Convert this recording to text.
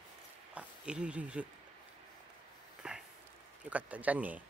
あ、いるいるいる。よかった。じゃあね。